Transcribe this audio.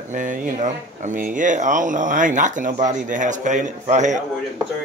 Man, you know, I mean, yeah, I don't know. I ain't knocking nobody that has paid it. If I had.